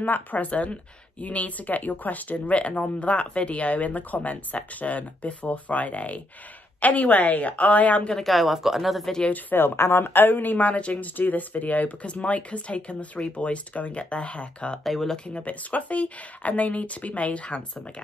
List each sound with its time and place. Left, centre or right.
0.0 s a woman's voice: left
8.2 s speech: centre
9.3 s speech: left
14.8 s speech: centre
15.2 s speech: left